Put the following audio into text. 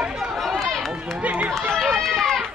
Ball's down.